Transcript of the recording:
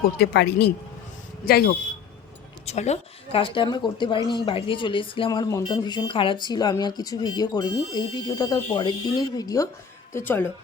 করতে পারিনি। যাই হোক, চলো, কাজটা আমরা করতে পারিনি, আমি বাড়িতে চলে এসেছিলাম। আর মনটন ভীষণ খারাপ ছিল, আমি আর কিছু ভিডিও করিনি। এই ভিডিওটা তার পরের দিনের ভিডিও। তো চলো।